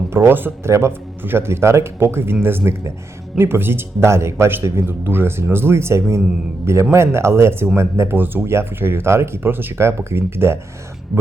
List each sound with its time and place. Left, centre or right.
0.1 s speech: right
0.7 s speech: right
8.4 s speech: right